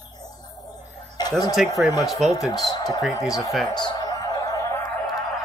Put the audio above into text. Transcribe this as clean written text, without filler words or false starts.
It doesn't take very much voltage to create these effects.